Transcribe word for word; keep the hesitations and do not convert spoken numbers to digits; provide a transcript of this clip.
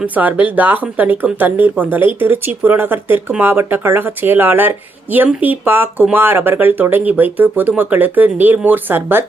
சார்பில் தாகம் தணிக்கும் தண்ணீர் பந்தலை திருச்சி புறநகர் தெற்கு மாவட்ட கழக செயலாளர் எம் பி ப குமார் அவர்கள் தொடங்கி வைத்து பொதுமக்களுக்கு நீர்மோர் சர்பத்.